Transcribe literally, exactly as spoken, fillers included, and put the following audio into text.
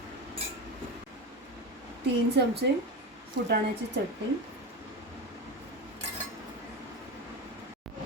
तीन चमचे फुटाण्याची चटणी.